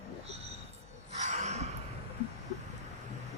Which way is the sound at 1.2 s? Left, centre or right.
Right.